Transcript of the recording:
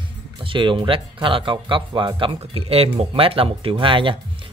Nó sử dụng rec khá là cao cấp và cắm cực kỳ êm, 1 mét là 1,2 triệu nha.